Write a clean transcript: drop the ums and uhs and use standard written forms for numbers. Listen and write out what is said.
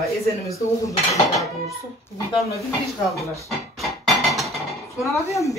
Ezenimiz de okundu daha doğrusu. Bugün damla bir geç kaldılar. Sonra alabiliyor muyum?